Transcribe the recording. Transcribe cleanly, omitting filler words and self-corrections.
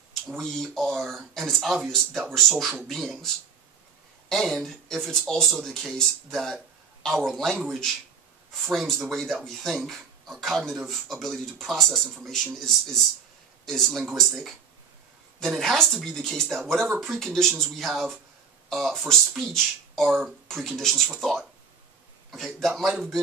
We are, and it's obvious that we're social beings, and if it's also the case that our language frames the way that we think, our cognitive ability to process information is linguistic, then it has to be the case that whatever preconditions we have for speech are preconditions for thought. Okay, that might have been.